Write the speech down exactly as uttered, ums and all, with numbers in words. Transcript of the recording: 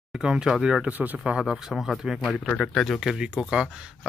हम चौधरी ऑटो से फ़हद आपके साथ मुखातिब एक हमारी प्रोडक्ट है जो कि रिको का।